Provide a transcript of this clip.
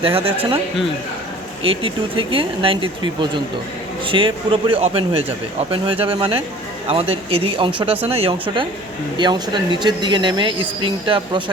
দেখা যাচ্ছে না? 82 থেকে 93 পর্যন্ত সে পুরোপুরি ওপেন হয়ে যাবে। ওপেন হয়ে যাবে মানে আমাদের এদিক অংশটা আছে না, এই অংশটা নিচের দিকে নেমে স্প্রিংটা প্রসারিত।